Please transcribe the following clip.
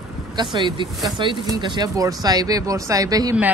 Ka sawi dik, ka sawi dikin ka hria. Bawrhsaibe, Bawrhsaibe hi.